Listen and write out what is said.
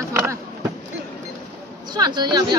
蒜汁要不要？